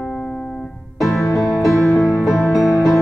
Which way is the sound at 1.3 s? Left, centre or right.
Centre.